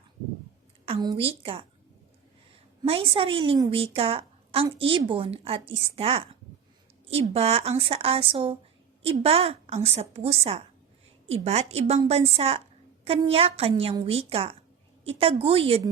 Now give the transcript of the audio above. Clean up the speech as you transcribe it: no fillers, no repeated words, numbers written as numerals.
Ang wika. May sariling wika ang ibon at isda. Iba ang sa aso, iba ang sa pusa. Iba't ibang bansa, kanya-kanyang wika. Itaguyod.